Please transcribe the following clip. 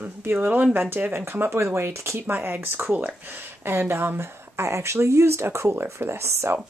Be a little inventive and come up with a way to keep my eggs cooler. And I actually used a cooler for this, so.